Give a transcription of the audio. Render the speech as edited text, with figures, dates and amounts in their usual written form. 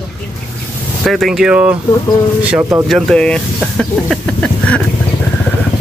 Te, thank you. Shout out dyan, te.